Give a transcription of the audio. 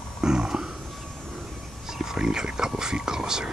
Oh, see if I can get a couple feet closer.